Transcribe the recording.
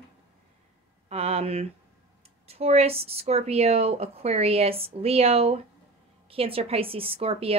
Taurus, Scorpio, Aquarius, Leo, Cancer, Pisces, Scorpio.